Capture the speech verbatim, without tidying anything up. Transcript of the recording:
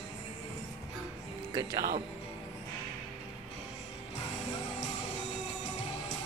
Good job.